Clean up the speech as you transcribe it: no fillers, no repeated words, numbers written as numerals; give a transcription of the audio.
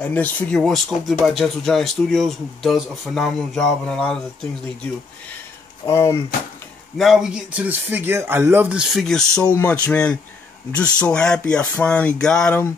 And this figure was sculpted by Gentle Giant Studios, who does a phenomenal job on a lot of the things they do. Now we get to this figure. I love this figure so much, man. I'm just so happy I finally got him.